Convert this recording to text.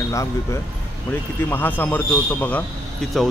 लाभ घेतो आहे. म्हणजे किती महासामर्थ्य होतं बघा की.